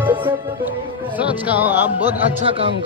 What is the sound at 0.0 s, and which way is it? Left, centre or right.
Music, centre.